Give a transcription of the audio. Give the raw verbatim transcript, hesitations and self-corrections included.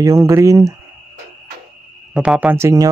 Yung green, mapapansin nyo,